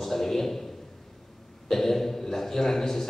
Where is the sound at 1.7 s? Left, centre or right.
Centre.